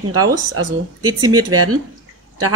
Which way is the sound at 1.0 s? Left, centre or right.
Centre.